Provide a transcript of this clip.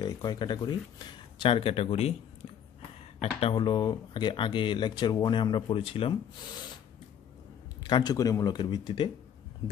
কয় ক্যাটাগরি? চার ক্যাটাগরি। একটা হলো আগে আগে লেকচার ওয়ানে আমরা পড়েছিলাম কার্যকরী মূলকের ভিত্তিতে।